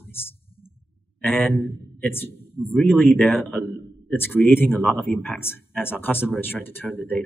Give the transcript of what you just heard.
And it's really there, it's creating a lot of impacts as our customers trying to turn the data.